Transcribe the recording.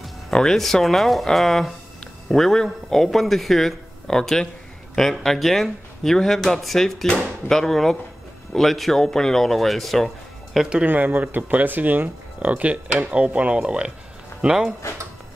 Okay, so now we will open the hood, okay, and again you have that safety that will not let you open it all the way, so have to remember to press it in, okay, and open all the way. Now